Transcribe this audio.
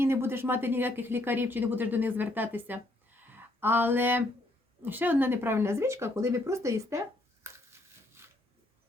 Не будеш мати ніяких лікарів чи не будеш до них звертатися. Але ще одна неправильна звичка, коли ви просто їсте.